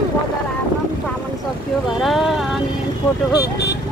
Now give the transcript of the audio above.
बजार आएको, सामान सकियो भएर अनि फोटो।